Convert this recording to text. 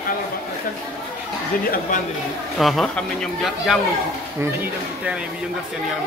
Àllarba, chaque jeudi ak vendredi. Xam ne ñoom jànguñ ci. Dañuy dem ci terrain bi yëngal seen yaram.